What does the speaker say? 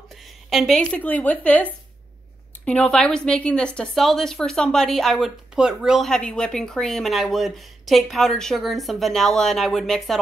And basically with this, you know, if I was making this to sell this for somebody, I would put real heavy whipping cream and I would take powdered sugar and some vanilla and I would mix that